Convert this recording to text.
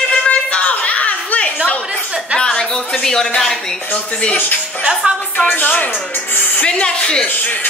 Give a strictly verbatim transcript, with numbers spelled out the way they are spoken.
Even the right song. Ah, it's lit. No, but it's the, that's Nah, that goes to me automatically. Goes to me. That's how the song goes. Spin that shit.